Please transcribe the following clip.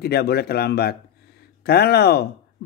Tidak boleh terlambat. Kalau